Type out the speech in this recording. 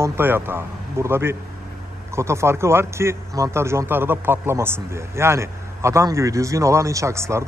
Conta yatağı. Burada bir kota farkı var ki mantar conta arada patlamasın diye. Yani adam gibi düzgün olan iç akslarda.